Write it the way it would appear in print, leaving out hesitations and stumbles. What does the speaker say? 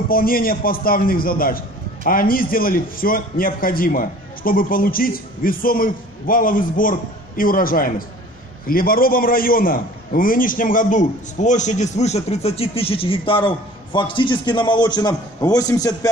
Выполнения поставленных задач. А они сделали все необходимое, чтобы получить весомый валовый сбор и урожайность. Хлеборобам района в нынешнем году с площади свыше 30 тысяч гектаров фактически намолочено 85